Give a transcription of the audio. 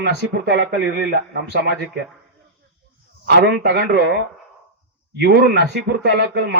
ನರಸೀಪುರ ತಾಲೂಕಲ್ಲಿ ಇರ್ಲಿಲ್ಲ ನಮ್ಮ ಸಮಾಜಕ್ಕೆ. ಅದನ್ನ ತಗೊಂಡ್ರು ಇವರು ನರಸೀಪುರ ತಾಲೂಕಲ್ಲಿ.